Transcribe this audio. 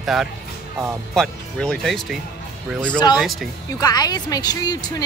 That. But really tasty. Really, really tasty. You guys, make sure you tune